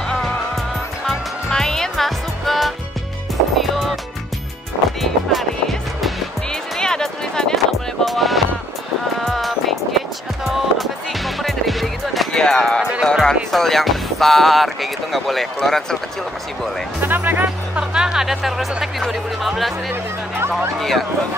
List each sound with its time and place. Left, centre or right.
1.0 s music: centre
5.0 s music: centre
13.0 s speech: centre
17.0 s speech: right
17.7 s speech: centre
19.9 s speech: right